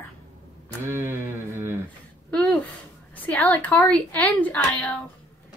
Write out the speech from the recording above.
Oof. See, I like Kairi and Io.